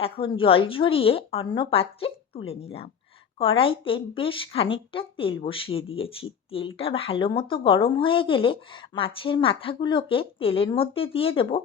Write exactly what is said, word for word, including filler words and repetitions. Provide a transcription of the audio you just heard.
এখন জল ঝরিয়ে অন্য পাত্রে তুলে নিলাম। কড়াইতে বেশ খানিকটা তেল বসিয়ে দিয়েছি। তেলটা ভালো মতো গরম হয়ে গেলে মাছের মাথাগুলোকে তেলের মধ্যে দিয়ে দেবো।